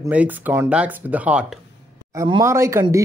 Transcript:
Makes contacts with the heart. MRI.